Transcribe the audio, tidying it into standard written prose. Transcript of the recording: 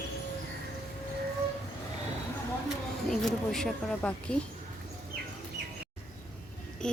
এগুলো পরিষ্কার করা বাকি।